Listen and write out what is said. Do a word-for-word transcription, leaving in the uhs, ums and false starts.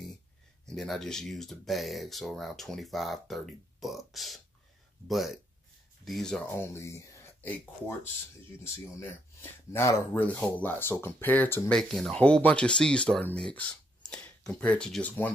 And then I just used the bag, so around twenty-five, thirty bucks. But these are only eight quarts, as you can see on there. Not a really whole lot. So compared to making a whole bunch of seed starter mix, compared to just one